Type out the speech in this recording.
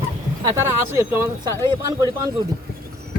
আর তারা আসু একটু আমাদের এই পান করি, পান করি।